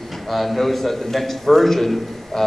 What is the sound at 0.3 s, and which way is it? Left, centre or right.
A man's voice, centre.